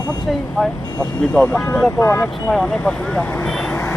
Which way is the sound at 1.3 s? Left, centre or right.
Centre.